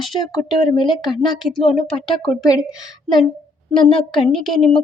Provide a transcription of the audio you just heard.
ಆಶ್ರಯ ಕೊಟ್ಟವರ ಮೇಲೆ ಕಣ್ಣಾಕಿದ್ಲು ಅನ್ನೋ ಪಟ್ಟ ಕೊಡಬೇಡಿ. ನನ್ನ ಕಣ್ಣಿಗೆ ನಿಮ್ಮ.